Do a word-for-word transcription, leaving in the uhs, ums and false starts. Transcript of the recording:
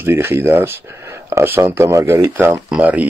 Dirigidas a Santa Margarita María.